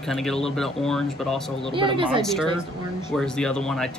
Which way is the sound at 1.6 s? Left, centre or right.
Centre.